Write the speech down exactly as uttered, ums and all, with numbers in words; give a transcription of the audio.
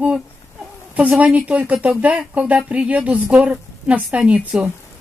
Позвонить только тогда, когда приеду с гор на станицу.